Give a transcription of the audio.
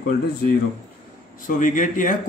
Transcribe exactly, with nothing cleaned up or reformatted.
Equal to zero. So we get a.